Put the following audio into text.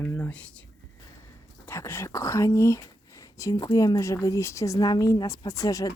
Także kochani, dziękujemy, że byliście z nami na spacerze.